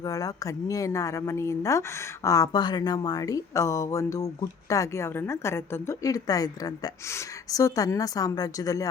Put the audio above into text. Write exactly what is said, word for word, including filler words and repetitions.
ಕನ್ಯೆಯನ್ನು ಅರಮನೆಯಿಂದ ಅಪಹರಣ ಮಾಡಿ ಒಂದು ಗುಟ್ಟಾಗಿ ಅವರನ್ನು ಕರೆತಂದು ಇಡ್ತಾ ಇದ್ರಂತೆ. ಸೊ ತನ್ನ ಸಾಮ್ರಾಜ್ಯದಲ್ಲಿ.